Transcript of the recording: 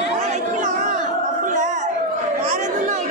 வைக்கலாம், தப்பு இல்லை. வேற எதுவும்.